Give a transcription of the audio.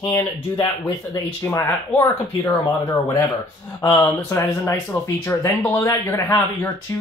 Can do that with the HDMI or a computer or monitor or whatever. So that is a nice little feature. Then below that, you're going to have your two